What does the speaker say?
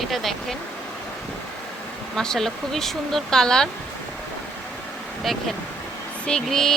এটা দেখেন মাশাআল্লাহ, খুবই সুন্দর কালার। দেখেন সি।